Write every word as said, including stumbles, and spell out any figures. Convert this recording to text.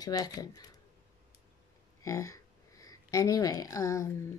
Do you reckon? Yeah. Anyway, um.